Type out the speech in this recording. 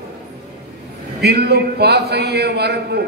Bill pass అయ్యే వరకు.